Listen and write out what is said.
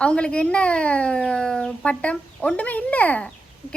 அவங்களுக்கு என்ன பட்டம்? ஒன்றுமே இல்லை.